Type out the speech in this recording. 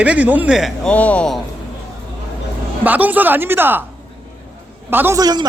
레벨이 높네. 마동석 아닙니다. 마동석 형님.